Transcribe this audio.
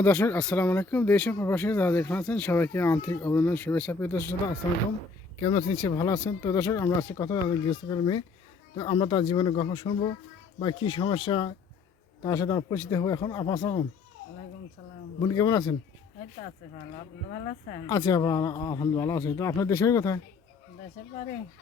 দর্শক আসসালামু আলাইকুম। দেশ ও প্রবাসী যারা যেখানে আছেন সবাইকে আন্তরিক অভিনন্দন, শুভেচ্ছা। প্রিয় দর্শক শ্রোতা, আসসালামু আলাইকুম। কেমন আছেন? নিশ্চয়ই ভালো আছেন। তো দর্শক, আমরা আজকে কথা বলবো গৃহস্থ করে মেয়ে। তো আমরা তার জীবনের গল্প শুনবো বা কী সমস্যা তার সাথে আমরা পরিচিত হবো এখন। আপা আসসালামু আলাইকুম। ওয়ালাইকুম সালাম। বোন কেমন আছেন? এই তো আছে ভালো, আপনি ভালো আছেন? আচ্ছা আপা, আলহামদুলিল্লাহ ভালো আছি। তো আপনার দেশের কোথায়? দেশের বাড়ি।